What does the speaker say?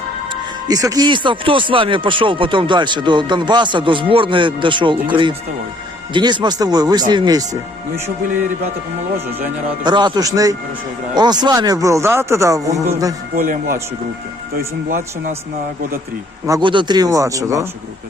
Из хоккеистов кто с вами пошел потом дальше, до Донбасса, до сборной дошел Украины? Денис Мостовой. Денис Мостовой, вы с ним вместе. Ну, еще были ребята помоложе, Женя Ратушный. Ратушный. Хорошо играет. Он с вами был, да, тогда? Он был в более младшей группе. То есть он младше нас на года три. На года три младше, То есть он был в да? младшей группе.